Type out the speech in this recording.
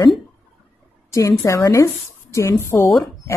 Chain 7 is chain 4.